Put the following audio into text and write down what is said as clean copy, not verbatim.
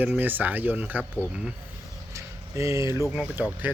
อนเมษายนครับผม นี่ลูกนกกระจอกเทศ